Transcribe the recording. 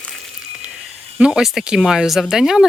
Ну, ось такі маю завдання на